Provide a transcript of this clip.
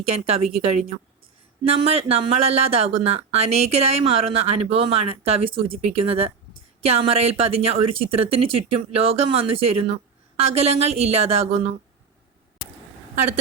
കവിക്ക് കഴിഞ്ഞു. നമ്മൾ നമ്മളല്ലാതാകുന്ന, അനേകരായി മാറുന്ന അനുഭവമാണ് കവി സൂചിപ്പിക്കുന്നത്. ക്യാമറയിൽ പതിഞ്ഞ ഒരു ചിത്രത്തിനു ചുറ്റും ലോകം വന്നു ചേരുന്നു. അകലങ്ങൾ ഇല്ലാതാകുന്നു. അടുത്ത.